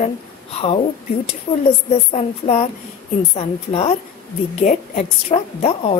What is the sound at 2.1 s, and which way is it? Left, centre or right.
A woman's voice, left.